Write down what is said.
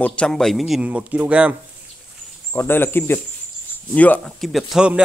170.000 1 kg. Còn đây là kim điệp nhựa, kim điệp thơm đấy.